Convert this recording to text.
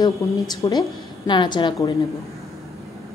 ওপর নিচ করে নাড়াচাড়া করে নেব।